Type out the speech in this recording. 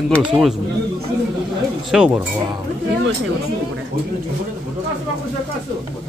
걸 서울에서 새우 봐라. 와. 민물 새우 넣고 그래.